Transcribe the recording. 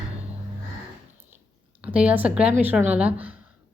आता या सगळ्या मिश्रणाला.